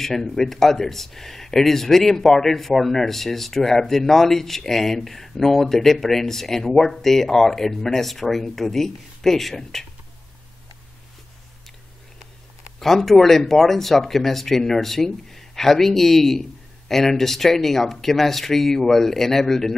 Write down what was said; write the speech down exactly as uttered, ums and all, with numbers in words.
With others. It is very important for nurses to have the knowledge and know the difference and what they are administering to the patient. Come to the importance of chemistry in nursing. Having a, an understanding of chemistry will enable the